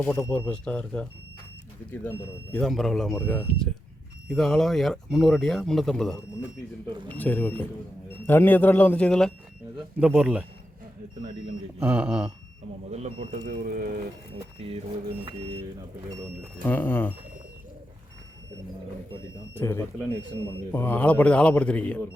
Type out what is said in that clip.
போட்ட போர் பெஸ்ட்டாக இருக்கா? இதுக்கு இதுதான் பரவாயில்ல. இதான் பரவாயில்லாமல் இருக்கா? சரி. இது ஆழம் 300 அடியா, 350ஆ? ஒரு 300 சில்லற இருக்கும். சரி, ஓகே. தண்ணி எத்தனை அடியில் வந்துச்சு இதில்? என்ன சார்? இந்த போரில்? எத்தனை அடியிலன்னு கேட்குறீங்க? ஆ ஆ. ஆமாம், முதல்ல போட்டது ஒரு 120, 140 எவ்வளோ வந்துச்சு. ஆ ஆ. திரும்ப அதை நிப்பாட்டிட்டோம். திரும்ப 10ல எக்ஸ்டெண்ட் பண்ணி. ஆழப்படுத்திருக்கீங்க. ஒரு.